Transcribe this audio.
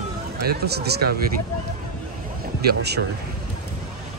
Ay, ito sa Discovery. Di ako sure.